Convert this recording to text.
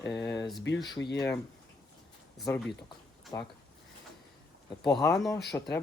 Збільшує заробіток. Так? Погано, що треба.